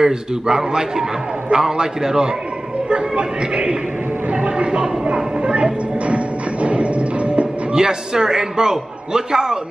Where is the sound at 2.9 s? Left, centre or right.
Right.